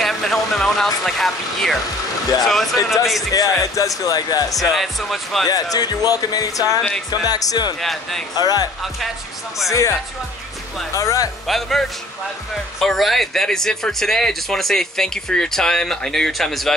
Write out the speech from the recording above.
I haven't been home in my own house in like half a year. Yeah. So it's been an amazing trip. Yeah, it does feel like that. So and I had so much fun. Yeah, dude, you're welcome anytime. Dude, thanks, man. Come back soon. Yeah, thanks. All right. I'll catch you somewhere. See ya. I'll catch you on the YouTube live. All right. Buy the merch. Buy the merch. All right, that is it for today. I just want to say thank you for your time. I know your time is valuable.